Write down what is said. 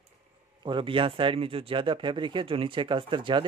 और अब यहाँ साइड में जो ज़्यादा फैब्रिक है, जो नीचे का अस्तर ज़्यादा।